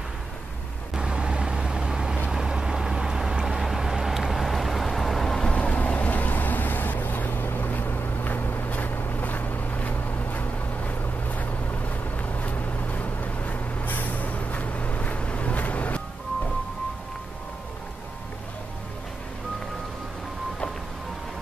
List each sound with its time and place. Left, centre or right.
0.9 s vehicle: centre
5.5 s vehicle: left